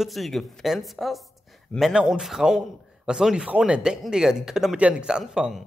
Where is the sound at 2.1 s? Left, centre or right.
Centre.